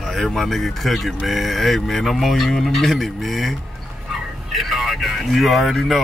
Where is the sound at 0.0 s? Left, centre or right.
Centre.